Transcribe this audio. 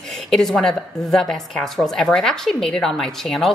It is one of the best casseroles ever. I've actually made it on my channel.